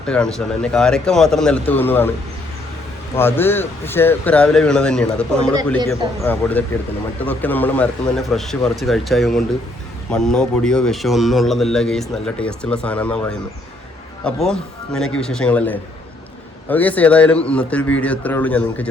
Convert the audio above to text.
കാണിച്ചതാണ്. എന്നെ കാരക്ക മാത്രം നിലത്ത് വീണതാണ്. അപ്പോൾ അത് പക്ഷേ ഒക്കെ രാവിലെ വീണത് തന്നെയാണ്. അതിപ്പോൾ നമ്മൾ കുലുക്കിയപ്പോൾ പൊടി തട്ടിയെടുത്തത്. മറ്റതൊക്കെ നമ്മൾ മരത്തിൽ തന്നെ ഫ്രഷ് പറിച്ച് കഴിച്ചായത് കൊണ്ട് മണ്ണോ പൊടിയോ വിഷമോ ഒന്നും ഉള്ളതല്ല ഗെയ്സ്. നല്ല ടേസ്റ്റുള്ള സാധനം എന്നാണ് പറയുന്നത്. അപ്പോൾ ഇങ്ങനെയൊക്കെ വിശേഷങ്ങളല്ലേ. അപ്പോൾ ഗെയ്സ്, ഏതായാലും ഇന്നത്തെ ഒരു വീഡിയോ ഇത്രയേ ഉള്ളൂ. ഞാൻ നിങ്ങൾക്ക്.